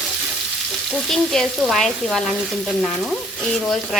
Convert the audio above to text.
Cooking చేస్తూ voice ఇవ్వాలనుకుంటున్నాను. ఈరోజు.